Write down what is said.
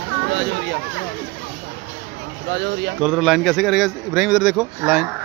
करो लाइन कैसे करेगा इब्राहिम, इधर देखो लाइन।